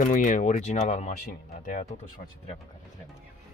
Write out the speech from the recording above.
Nu e original al mașinii, dar de aia totuși face treaba care trebuie.